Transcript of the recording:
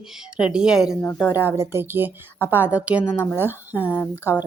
റെഡിയായിരുന്നു കേട്ടോ രാവിലത്തേക്ക്. അപ്പോൾ അതൊക്കെയൊന്ന് നമ്മൾ കവർ.